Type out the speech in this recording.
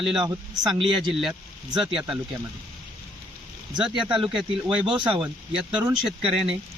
आलेलो आहोत सांगली या जिल्ह्यात जत या तालुक्यामध्ये. जत या तालुक्यातील वैभव सावंत या तरुण शेतकऱ्याने.